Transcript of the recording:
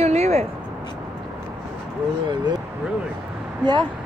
You live? Where do I live? Really? Yeah.